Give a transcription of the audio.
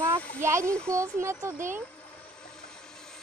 Maak jij nu golven met dat ding?